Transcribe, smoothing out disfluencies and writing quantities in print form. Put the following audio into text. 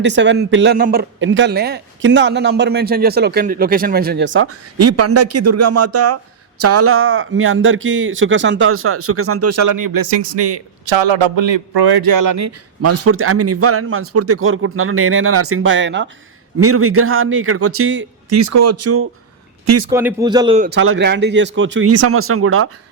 27 pillar number వెనకాలనే కింద అన్న number mention చేస్తా, లొకేషన్ మెన్షన్ చేస్తా. ఈ పండక్కి దుర్గామాత చాలా మీ అందరికీ సుఖ సంతోషాలని, బ్లెస్సింగ్స్ని, చాలా డబ్బుల్ని ప్రొవైడ్ చేయాలని మనస్ఫూర్తి, I mean ఇవ్వాలని మనస్ఫూర్తి కోరుకుంటున్నాను. నేనైనా నర్సింగ్ బాయ్ అయినా మీరు విగ్రహాన్ని ఇక్కడికి వచ్చి తీసుకోవచ్చు, తీసుకొని పూజలు చాలా గ్రాండ్గా చేసుకోవచ్చు. ఈ సంవత్సరం కూడా.